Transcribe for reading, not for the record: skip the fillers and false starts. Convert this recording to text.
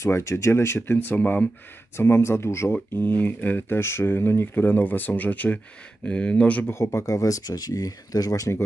Słuchajcie, dzielę się tym, co mam za dużo i też no niektóre nowe są rzeczy, no żeby chłopaka wesprzeć i też właśnie go.